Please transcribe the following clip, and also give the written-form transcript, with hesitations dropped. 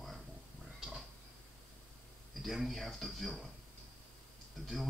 Rantop. And then we have the villain. The villain.